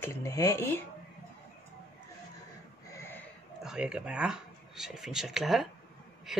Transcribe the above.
النهائي اهو يا جماعة، شايفين شكلها؟